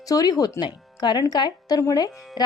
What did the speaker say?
चोरी होत नाही. कारण काय, तर म्हणे.